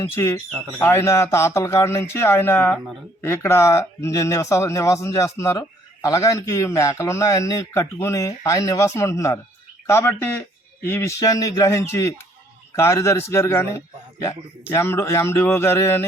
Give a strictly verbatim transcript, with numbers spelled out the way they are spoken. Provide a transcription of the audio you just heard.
నుంచి ఆయన తాతల కాడ నుంచి ఆయన ఇక్కడ ని- నివాస నివాసం చేస్తున్నారు. అలాగే ఆయనకి మేకలున్నాయి, అన్నీ కట్టుకుని ఆయన నివాసం ఉంటున్నారు. కాబట్టి ఈ విషయాన్ని గ్రహించి కార్యదర్శి గారు కానీ, ఎండి ఎండిఓ గారు కానీ.